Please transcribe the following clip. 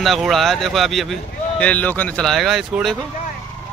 घोड़ा है देखो, अभी अभी ये लोगों ने चलाएगा इस घोड़े को।